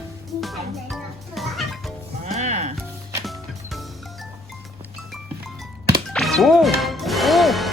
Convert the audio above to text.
มีไข่ในนะ มา โอ้โอ้